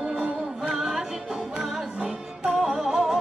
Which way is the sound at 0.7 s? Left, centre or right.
Centre.